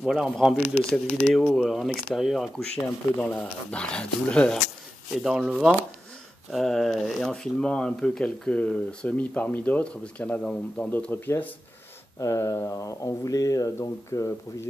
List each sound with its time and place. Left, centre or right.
0.0 s speech: centre
0.7 s speech: centre
1.5 s speech: centre
2.5 s speech: centre
5.1 s speech: centre
6.5 s speech: centre
11.1 s speech: left
12.2 s speech: left
13.7 s speech: left